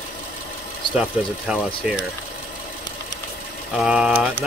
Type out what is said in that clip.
stuff does it tell us here?